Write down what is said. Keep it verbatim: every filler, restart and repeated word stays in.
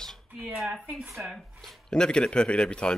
Yeah, I think so. You never get it perfect every time.